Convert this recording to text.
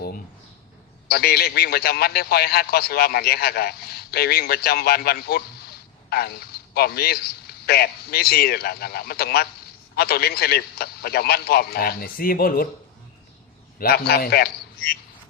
ผม วันนี้เลขวิ่งประจำวันได้พอยห้าก็สิว่ามันเยอะค่ะกะเลขวิ่งประจำวันวันพุธ อ่านก็มี8มี4นั่นล่ะนั่นล่ะมันต้องมาเขาต้องเลี้ยงใส่เลขประจำวันพร้อมนะ ครับนี่สี่บ่หลุด หลักหน่วย ครับครับ8